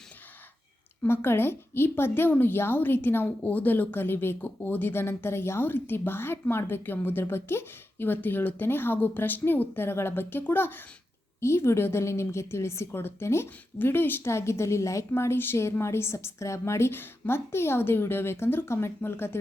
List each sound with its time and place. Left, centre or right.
1.0 s a woman's voice: left
11.3 s a woman's voice: left